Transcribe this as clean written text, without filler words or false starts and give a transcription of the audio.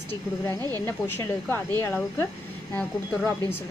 கொடுக்குறாங்க. என்ன பொசிஷனில் இருக்கோ அதே அளவுக்கு கொடுத்துட்றோம் அப்படின்னு சொல்கிறாங்க.